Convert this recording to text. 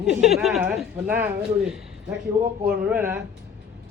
มันหน้าไหมมันหน้าไหมดูดิแล้วคิ้วก็โกนมาด้วยนะ